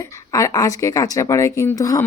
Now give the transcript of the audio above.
আর আজকে কাঁচরাপাড়ায় কিন্তু।